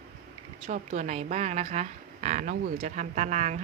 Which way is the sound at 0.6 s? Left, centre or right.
Right.